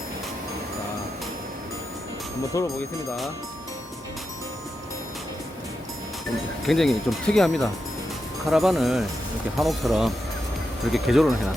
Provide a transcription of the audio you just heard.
자, 한번 돌아보겠습니다. 굉장히 좀 특이합니다. 카라반을 이렇게 한옥처럼 이렇게 개조를 해놨.